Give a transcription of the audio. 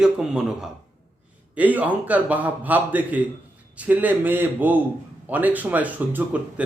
এরকম মনোভাব। এই অহংকার ভাব দেখে ছেলে মেয়ে বউ অনেক সময় সহ্য করতে।